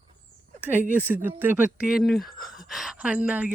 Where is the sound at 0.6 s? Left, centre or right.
Centre.